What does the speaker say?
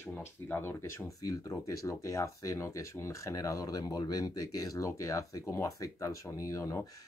Un oscilador, qué es un filtro, qué es lo que hace, ¿no? Qué es un generador de envolvente, qué es lo que hace, cómo afecta al sonido, ¿no?